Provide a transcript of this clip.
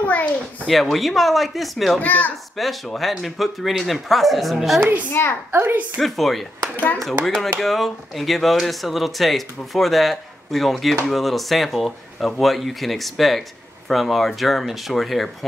Anyways. Yeah, well, you might like this milk because it's special. It hadn't been put through any of them processing machines. Otis. No. Otis. Good for you. Come. So we're going to go and give Otis a little taste. But before that, we're going to give you a little sample of what you can expect from our German short hair.